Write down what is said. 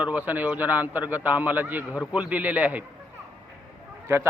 पुनर्वसन योजना अंतर्गत आम्हाला जे घरकुल दिलेले आहेत त्याचा.